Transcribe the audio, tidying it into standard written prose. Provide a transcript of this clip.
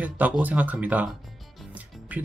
했다고 생각합니다.